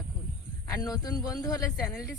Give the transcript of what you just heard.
আর নতুন বন্ধু হলে চ্যানেলটি